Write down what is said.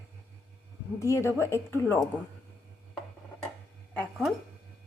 দিয়ে দেবো একটু লবণ। এখন।